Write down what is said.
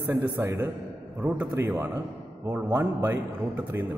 Side √3യുമാണ്. അപ്പോൾ 1 by √3 എന്ന്.